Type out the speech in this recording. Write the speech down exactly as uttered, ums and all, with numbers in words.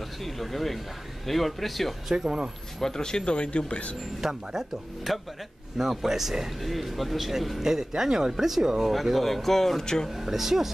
Sí, lo que venga. ¿Le digo el precio? Sí, cómo no. cuatrocientos veintiún pesos. ¿Tan barato? ¿Tan barato? No puede ser. Sí, cuatrocientos. ¿Es de este año el precio o quedó? Banco De corcho. Precioso.